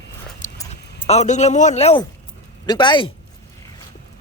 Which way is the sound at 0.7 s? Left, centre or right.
Left.